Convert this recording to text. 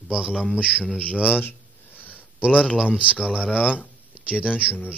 Bağlanmış şnurlar. Bunlar lamçkalara gedən şnurlardır.